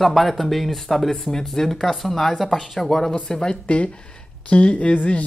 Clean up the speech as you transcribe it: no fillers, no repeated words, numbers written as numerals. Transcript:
Trabalha também nos estabelecimentos educacionais. A partir de agora você vai ter que exigir.